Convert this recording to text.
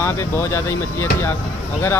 वहाँ पे बहुत ज़्यादा ही मछलियाँ थी। अगर आप